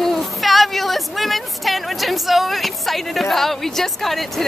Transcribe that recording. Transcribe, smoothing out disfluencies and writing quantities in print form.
Fabulous women's tent, which I'm so excited about. We just got it today.